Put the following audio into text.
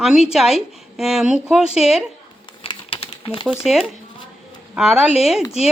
আমি চাই মুখোশের আড়ালে যে।